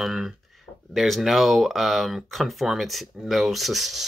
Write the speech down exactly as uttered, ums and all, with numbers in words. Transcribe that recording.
Um, there's no um, conformity, no.